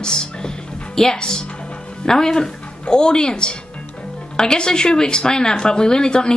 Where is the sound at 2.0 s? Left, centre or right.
Left.